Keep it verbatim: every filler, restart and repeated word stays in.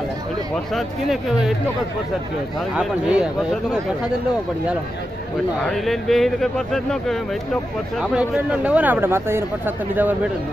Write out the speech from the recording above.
એટલે પ્રસાદ કિને કહેવાય? એટલો જ પ્રસાદ કહેવાય. હા, પણ જોઈએ એટલો કઈ પ્રસાદ જ લેવો પડી. હાલો, થાળી લઈને બેસી તો કઈ પ્રસાદ ન કહેવાય. એટલો પ્રસાદ આપણે એટલો એટલો લેવો ને, આપણે માતાજીનો પ્રસાદ તો લીધા વગર બેઠો.